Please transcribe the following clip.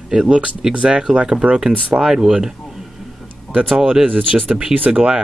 It looks exactly like a broken slide would. That's all it is. It's just a piece of glass.